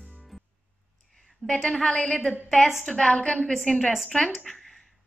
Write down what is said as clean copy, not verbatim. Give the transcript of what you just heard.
ബെറ്റൻഹാലയിലെ the best Balkan cuisine restaurant.